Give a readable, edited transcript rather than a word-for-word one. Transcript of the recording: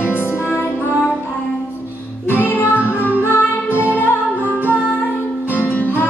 My heart, I've made up my mind, made up my mind.